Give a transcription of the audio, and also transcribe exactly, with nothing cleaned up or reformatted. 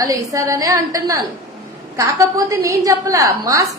వేశారనే అంటున్నాను. కాకపోతే నేను చెప్పలా, మాస్.